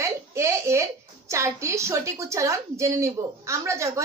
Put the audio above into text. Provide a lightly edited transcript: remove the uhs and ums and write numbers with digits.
এ এর চারটি সঠিক উচ্চারণ জেনে নিব। আমরা যখন